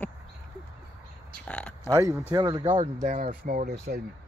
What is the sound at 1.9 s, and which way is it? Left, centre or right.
Speech, centre.